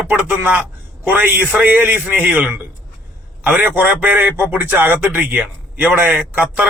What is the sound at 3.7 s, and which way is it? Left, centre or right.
A man's voice, right.